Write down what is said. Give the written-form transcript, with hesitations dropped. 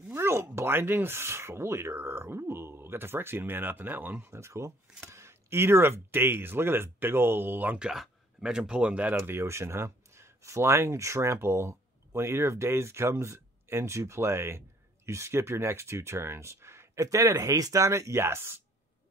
Real Blinding Soul Eater. Ooh, got the Phyrexian man up in that one. That's cool. Eater of Days. Look at this big old lunka. Imagine pulling that out of the ocean, huh? Flying Trample. When Eater of Days comes into play, you skip your next 2 turns. If that had haste on it, yes.